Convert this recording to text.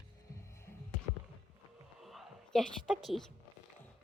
Я ще такий.